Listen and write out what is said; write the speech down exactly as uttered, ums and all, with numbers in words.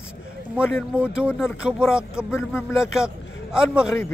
مولي المدن الكبرى بالمملكة المغربية.